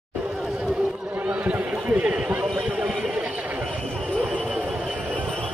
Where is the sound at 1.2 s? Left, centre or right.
Right.